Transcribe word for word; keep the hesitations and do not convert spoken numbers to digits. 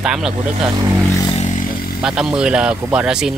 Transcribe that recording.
Tám là của Đức thôi, ba tám mươi là của Brazil.